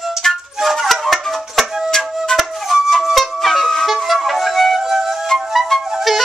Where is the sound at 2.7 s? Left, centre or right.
Centre.